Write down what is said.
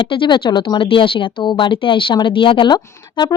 যাবে, চলো তোমার দিয়ে আসি। তো বাড়িতে এসে আমার দিয়া গেল। তারপর।